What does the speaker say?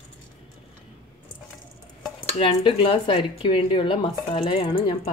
2 glass അരിക്ക് വേണ്ടിയുള്ള മസാലയാണ് ഞാൻ.